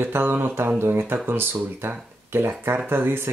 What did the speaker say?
He estado notando en esta consulta que las cartas dicen